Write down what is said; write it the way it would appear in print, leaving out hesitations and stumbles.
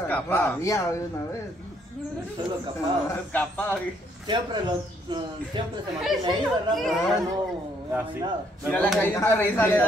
Capado. Radiado de una vez. Solo capado. Capado. Siempre se mantiene ahí, ¿verdad? Pero ya no hay nada. Mira la caída de risa le da.